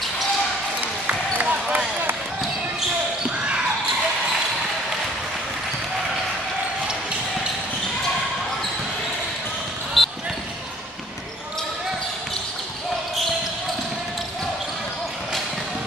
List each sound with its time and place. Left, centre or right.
0.7 s basketball bounce: right
10.0 s basketball bounce: centre